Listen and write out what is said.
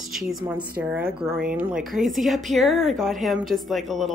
Cheese Monstera growing like crazy up here. I got him just like a little